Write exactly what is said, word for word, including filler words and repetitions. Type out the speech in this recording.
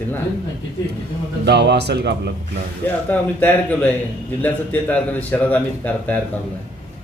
ना. किती किती मतदार? दावा असेल का आपला कुठला? ते आता आम्ही तयार केलो आहे जिल्ह्याचं, ते तयार केलं, शहरात आम्ही तयार करलो आहे.